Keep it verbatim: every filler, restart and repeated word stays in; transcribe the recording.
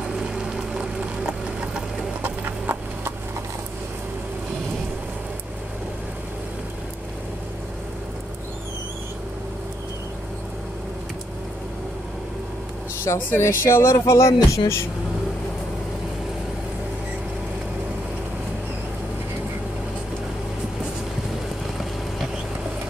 Şahsın eşyaları falan düşmüş.